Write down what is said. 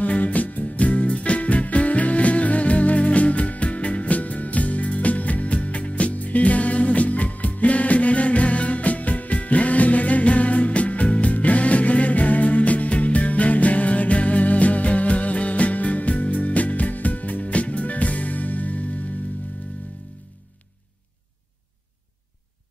La la la la la la la la la la la la la la.